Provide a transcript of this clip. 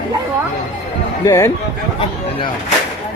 Then?